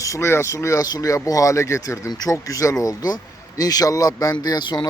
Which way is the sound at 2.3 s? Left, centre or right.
Left.